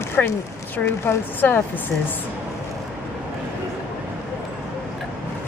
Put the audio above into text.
Print through both surfaces.